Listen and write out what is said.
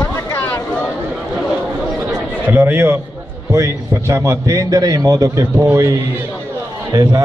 Allora io poi facciamo attendere in modo che poi... Esatto.